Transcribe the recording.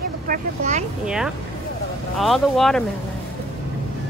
The perfect one? Yeah. All the watermelon.